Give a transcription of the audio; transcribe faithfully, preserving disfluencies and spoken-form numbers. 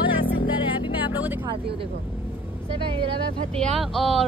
बहुत सुंदर है। अभी मैं आप लोगों को दिखाती हूँ, देखो फतिया और।